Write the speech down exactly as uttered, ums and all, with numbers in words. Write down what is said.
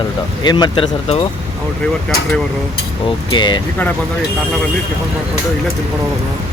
ಏನು ಮಾಡ್ತೀರಾ ಸರ್ ತಾವು? ನಾವು driver, cab driver. Okay. ಈ ಕಡೆ ಬಂದಾಗ ಈ ಕಾರ್ನರಲ್ಲಿ ಟಿಫನ್ ಮಾಡ್ಕೊಂಡು ಇಲ್ಲೇ ತಿನ್ಕೊಂಡು ಹೋಗೋದು.